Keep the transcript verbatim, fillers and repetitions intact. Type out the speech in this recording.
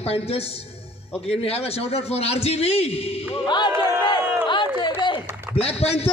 Panthers. Okay, can we have a shout out for R G B? R G B! R G B! Black Panther.